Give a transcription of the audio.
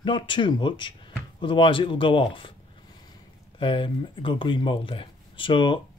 Not too much, otherwise it'll go off, go green mouldy. So